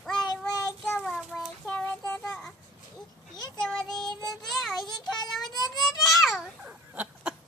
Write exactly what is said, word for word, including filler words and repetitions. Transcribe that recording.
Wait, wait, come on, wait, come on, you.